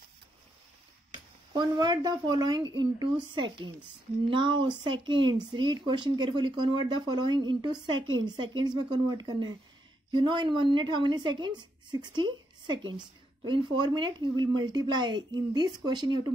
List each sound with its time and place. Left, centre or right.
1.5 s a woman's voice: centre